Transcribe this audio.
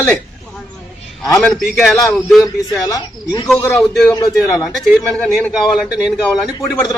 ఆమెను పీకేయాలా, ఆమె ఉద్యోగం తీసేయాలా, ఇంకొకరు ఆ ఉద్యోగంలో చేరాలా, అంటే చైర్మన్ గా నేను కావాలంటే నేను కావాలని పోటీ పడుతున్నారు.